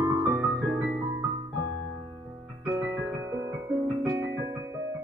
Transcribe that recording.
(no speech)